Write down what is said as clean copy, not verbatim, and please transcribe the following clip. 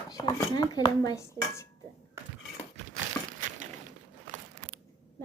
Şöyle kalem başlığı çıktı.